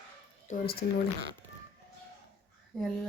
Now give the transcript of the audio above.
ತೋರಿಸ್ತೀನಿ ನೋಡಿ ಎಲ್ಲ.